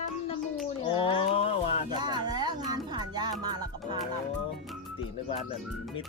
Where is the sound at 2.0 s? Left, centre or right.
Centre.